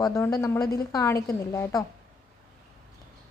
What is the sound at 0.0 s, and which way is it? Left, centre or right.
A woman's voice, centre.